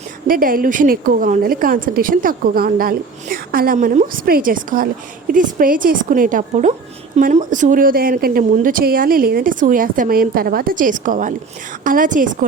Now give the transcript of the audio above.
అంటే డైల్యూషన్ ఎక్కువగా ఉండాలి, కాన్సన్ట్రేషన్ తక్కువగా ఉండాలి. అలా మనము స్ప్రే చేసుకోవాలి. ఇది స్ప్రే చేసుకునేటప్పుడు మనం సూర్యోదయానికంటే ముందు చేయాలి, లేదంటే సూర్యాస్తమయం తర్వాత చేసుకోవాలి. అలా చేసుకో.